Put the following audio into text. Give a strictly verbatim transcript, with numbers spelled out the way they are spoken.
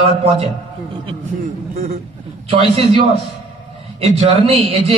પહોંચે. Choice is yours. A journey, એ જે.